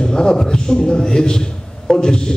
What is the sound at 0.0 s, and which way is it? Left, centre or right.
A man's voice, centre.